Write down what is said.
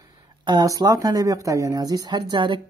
سڵاوتان لێبێ قوتابیانی ئازیز. هەر جارێک.